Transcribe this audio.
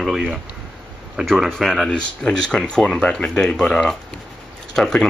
Really a Jordan fan. I just couldn't afford them back in the day, but started picking